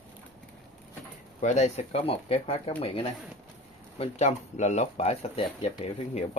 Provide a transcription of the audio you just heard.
Và ở đây sẽ có một cái khóa cắm miệng ở đây. Bên trong là lót vải sạch đẹp, dẹp hiệu thương hiệu.